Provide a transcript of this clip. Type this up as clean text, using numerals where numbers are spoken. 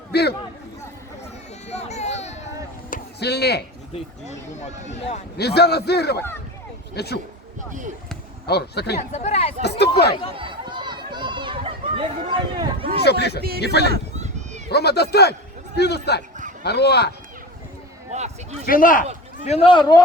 Бил! Сильней! Нельзя разыгрывать! Мячу! Хорош, сохрани. Забирай. Доставай! Еще ближе, не пали! Рома, достань! Спину ставь! Хорош! Спина! Спина, Рома!